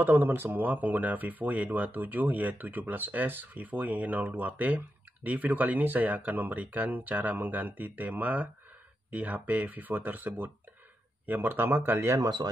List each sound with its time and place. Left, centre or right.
0.0 s speech: right
12.2 s speech: right